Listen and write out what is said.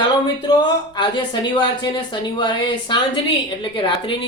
ચાલો મિત્રો, આજે શનિવાર છે ને શનિવારે સાંજની એટલે કે રાત્રિની.